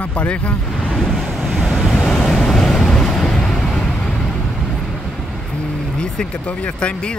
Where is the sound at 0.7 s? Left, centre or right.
Centre.